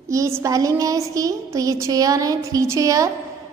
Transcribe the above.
ये स्पेलिंग है इसकी। तो ये चेयर है, 3 चेयर।